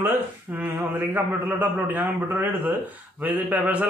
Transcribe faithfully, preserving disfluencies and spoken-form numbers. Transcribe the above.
നമ്മൾ ഒന്നില്ലെങ്കിൽ കമ്പ്യൂട്ടറിലോട്ട് അപ്ലോഡ്, ഞാൻ കമ്പ്യൂട്ടറിൽ എടുത്തത്. അപ്പോൾ ഇത് പേപ്പേഴ്സ്.